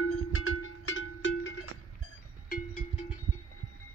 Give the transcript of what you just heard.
(no speech)